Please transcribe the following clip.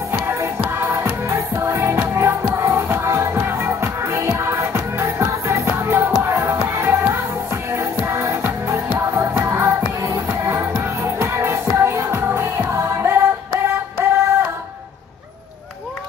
Everybody 소리 높여 move on. We are monsters of the world. Better up 지금 당장 뛰어보자 어디든. Let me show you who we are. Better, better, better.